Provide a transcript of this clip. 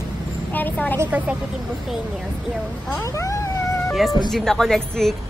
Grabe, so like consecutive buffet meals. Ew. Oh my God! Yes, mag-gym na ako next week.